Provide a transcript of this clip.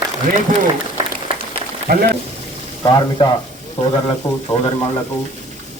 రేపు పల్లె కార్మిక సోదరులకు, సోదరిమణులకు.